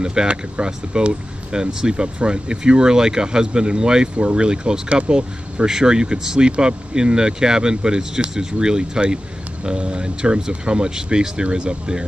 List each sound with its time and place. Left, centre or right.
0.0 s speech: right